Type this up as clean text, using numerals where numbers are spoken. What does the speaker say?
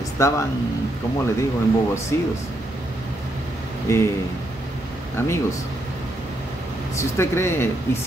Estaban, ¿cómo le digo?, embobecidos. Amigos, si usted cree y